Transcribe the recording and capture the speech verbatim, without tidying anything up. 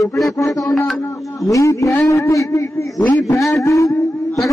ఒకటే కోరుతా ఉన్నా, మీ ప్రయారిటీ మీ ప్రయారిటీ.